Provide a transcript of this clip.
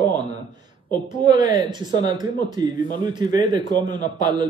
Oppure ci sono altri motivi, ma lui ti vede come una palla al